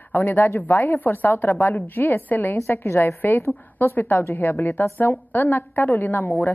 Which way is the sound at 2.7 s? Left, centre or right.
Left.